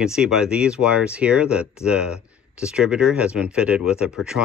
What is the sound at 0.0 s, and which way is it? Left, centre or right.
Speech, centre.